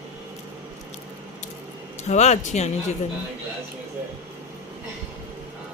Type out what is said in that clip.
हवा अच्छी आनी चाहिए घर में।